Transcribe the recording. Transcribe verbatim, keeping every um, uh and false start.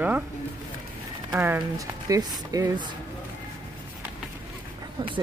And this is, what's it?